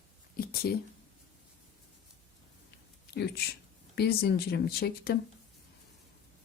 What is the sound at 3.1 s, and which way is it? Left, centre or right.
Speech, left.